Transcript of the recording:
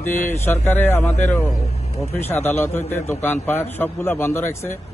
সরকারে আমাদের অফিস আদালত হইতে দোকানপাট সবগুলা বন্ধ রাখছে।